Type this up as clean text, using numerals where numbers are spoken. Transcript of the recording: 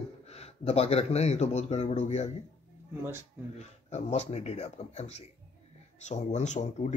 दबा के रखना है, ये तो बहुत गड़बड़ होगी आगे। मस्ट नीडेड है आपका MC। Song 1, song 2।